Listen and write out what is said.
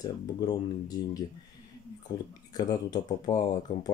Огромные деньги. И когда туда попала компания.